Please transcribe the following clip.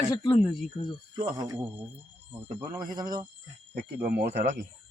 એટલું નજીક હતો. શું? ઓહો, તો બોલો પછી તમે તો એક મોડું થાય લાગી.